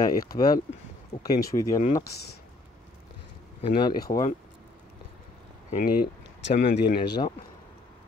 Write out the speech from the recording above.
إقبال وكاين شوية ديال النقص هنا الاخوان، يعني الثمن ديال النعجه.